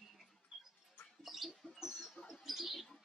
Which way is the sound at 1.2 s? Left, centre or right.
Centre.